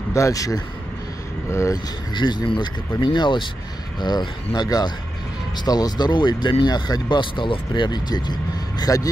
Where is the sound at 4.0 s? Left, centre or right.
Left.